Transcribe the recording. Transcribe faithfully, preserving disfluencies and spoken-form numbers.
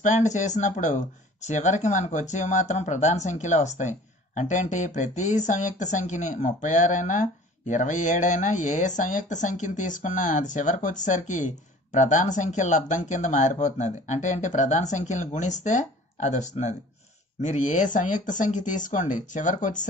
Expand చేసినప్పుడు చివరికి మనకు వచ్చేవి మాత్రం ప్రధాన సంఖ్యలో వస్తాయి. అంటే ఏంటి, ప్రతి సంయుక్త సంఖ్యని ముప్పై ఆరు అయినా ఇరవై ఏడైనా ఏ సంయుక్త సంఖ్యని తీసుకున్నా అది చివరికి వచ్చేసరికి ప్రధాన సంఖ్యల లబ్ధం కింద మారిపోతున్నది. అంటే ఏంటి, ప్రధాన సంఖ్యలను గుణిస్తే అది వస్తున్నది. మీరు ఏ సంయుక్త సంఖ్య తీసుకోండి, చివరికి వచ్చేసరికి.